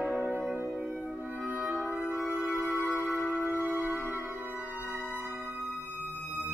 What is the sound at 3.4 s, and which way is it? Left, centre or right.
Music, right.